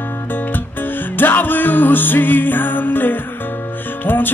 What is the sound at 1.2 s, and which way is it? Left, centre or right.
Music, left.